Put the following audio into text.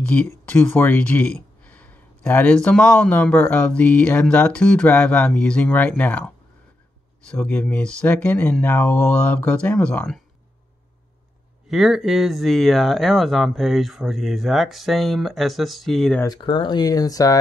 240G. That is the model number of the M.2 drive I'm using right now. So give me a second and now we'll go to Amazon. Here is the Amazon page for the exact same SSD that is currently inside.